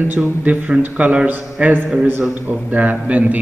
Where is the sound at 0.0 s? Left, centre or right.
Right.